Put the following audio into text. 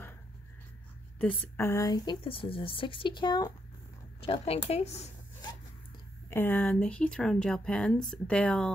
This, I think this is a 60 count gel pen case. And the Hethrone gel pens, they'll